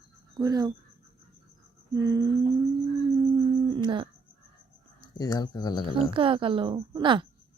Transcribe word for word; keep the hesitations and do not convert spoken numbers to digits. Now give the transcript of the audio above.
ঘুরাও। হুম, না। এই যে হালকা কালো কালো। হালকা কালো না।